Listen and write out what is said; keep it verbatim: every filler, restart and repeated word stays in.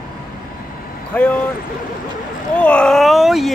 과연, 오, 예.